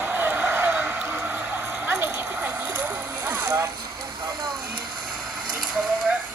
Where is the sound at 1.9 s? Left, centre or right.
Right.